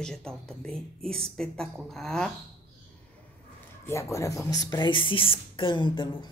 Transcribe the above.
Vegetal também espetacular. E agora vamos para esse escândalo.